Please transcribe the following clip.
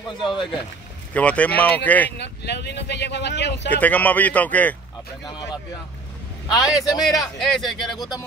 ¿Consejo de qué? ¿Que bateen más o qué? Leudi no te llegó a batear un ¿Que tengan más vista o qué? Aprendan a batear. A ese, mira, ese que le gusta.